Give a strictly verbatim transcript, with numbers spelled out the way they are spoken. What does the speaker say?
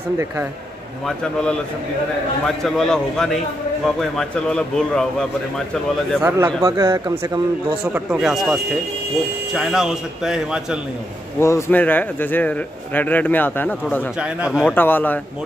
लहसुन देखा है? हिमाचल वाला लहसुन किसी ने, हिमाचल वाला होगा नहीं, वो आपको हिमाचल वाला बोल रहा होगा, पर हिमाचल वाला सर लगभग कम से कम दो सौ कट्टों के आसपास थे। वो चाइना हो सकता है, हिमाचल नहीं होगा। वो उसमें जैसे रेड रेड में आता है ना थोड़ा सा, और मोटा वाला है।